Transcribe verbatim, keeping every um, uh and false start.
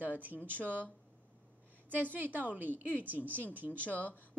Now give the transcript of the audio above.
的停车，在隧道里预警性停车。